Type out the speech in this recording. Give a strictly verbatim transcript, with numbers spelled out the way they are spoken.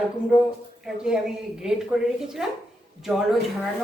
কুমড়োটাকে আমি গ্রেট করে রেখেছিলাম, জলও ঝরানো।